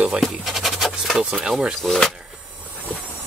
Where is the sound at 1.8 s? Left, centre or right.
Centre.